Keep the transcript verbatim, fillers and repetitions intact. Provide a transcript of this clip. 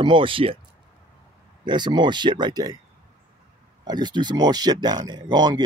Some more shit. There's some more shit right there. I just threw some more shit down there. Go on and get.